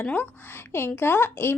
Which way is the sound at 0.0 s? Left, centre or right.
Centre.